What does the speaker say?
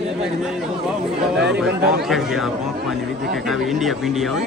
પોંખે છે આ પોંખવાની વિધિ કંઈક આવી ઇન્ડિયા પિંડિયા હોય.